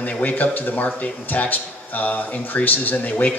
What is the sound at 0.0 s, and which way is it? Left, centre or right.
Speech, left.